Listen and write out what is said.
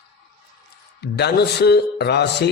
தனுசு ராசி.